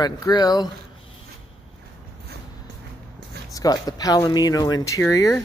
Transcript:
Front grille. It's got the Palomino interior.